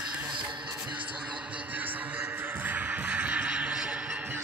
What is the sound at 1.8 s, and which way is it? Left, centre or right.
Music, right.